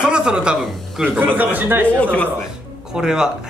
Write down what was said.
そろそろ多分来ると思う。来るかもしれないですよ。もう来ますね。これは。